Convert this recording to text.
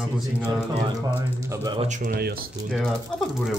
Cosina Sì, dietro. Qua, vedi. Vabbè, faccio una io a studio. Ma fate pure.